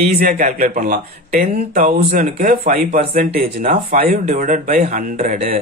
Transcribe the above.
ஈஸியா கால்குலேட் பண்ணலாம். 10,000க்கு 5%னா 5 divided by 100.